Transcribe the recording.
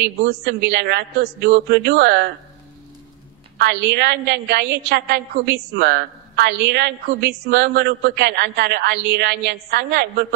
1922. Aliran dan gaya catan Kubisme. Aliran Kubisme merupakan antara aliran yang sangat